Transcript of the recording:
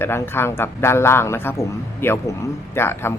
แต่ด้านข้างกับด้านล่างนะครับผมเดี๋ยวผมจะทำ